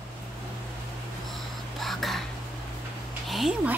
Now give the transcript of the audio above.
Bugger. Hey, what?